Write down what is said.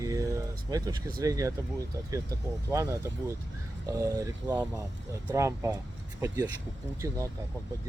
С моей точки зрения, это будет ответ такого плана, это будет реклама Трампа в поддержку Путина, как он поддерживает.